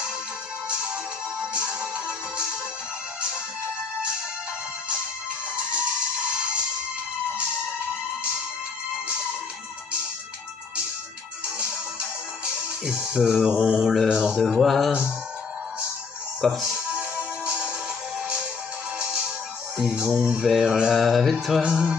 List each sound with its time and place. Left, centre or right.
1.5 s music: centre
5.6 s music: centre
11.5 s music: centre
12.8 s speech: centre
16.3 s speech: centre
16.6 s music: centre
18.9 s music: centre
19.8 s speech: centre
20.4 s music: centre
21.0 s music: centre